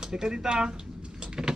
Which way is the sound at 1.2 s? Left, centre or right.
Right.